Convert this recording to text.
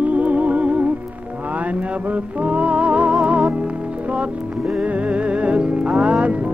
I never thought such bliss as